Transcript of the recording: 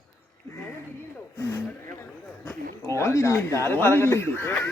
ഓൻ തിരിയുണ്ട്, ഓൻ തിരിയുണ്ട്.